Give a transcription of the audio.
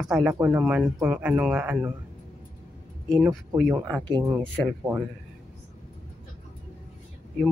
Akala ko naman kung ano nga ano. In-off ko yung aking cellphone. Yung